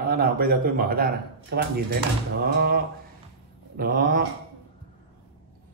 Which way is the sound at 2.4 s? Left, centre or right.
Right.